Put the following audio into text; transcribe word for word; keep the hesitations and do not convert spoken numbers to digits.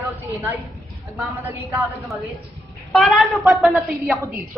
Si Inay, nagmamadali ka agad umalis. Para ano ba't manatili ako dito?